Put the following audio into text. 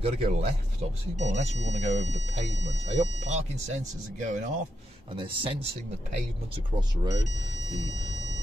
Got to go left, obviously. Well, unless we want to go over the pavement. Hey, up, parking sensors are going off, and they're sensing the pavement across the road. The